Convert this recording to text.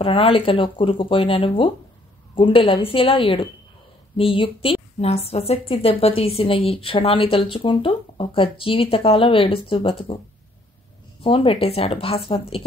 ప్రణాళికలో కూరుకుపోయిన నువ్వు గుండె లవిసేలా ఏడు. నీ యుక్తి నా స్వశక్తి దెబ్బతీసిన ఈ క్షణాన్ని తలుచుకుంటూ ఒక జీవితకాలం ఏడుస్తూ బతుకు. ఫోన్ పెట్టేశాడు భాస్వంత్. ఇక.